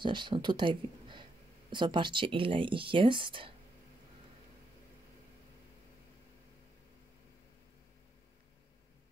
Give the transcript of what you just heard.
Zresztą tutaj zobaczcie, ile ich jest.